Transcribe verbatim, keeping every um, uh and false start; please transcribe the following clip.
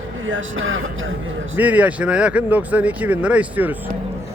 Bir yaşına yakın. Bir yaşına. Bir yaşına yakın doksan iki bin lira istiyoruz.